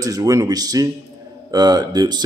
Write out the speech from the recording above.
Is when we see the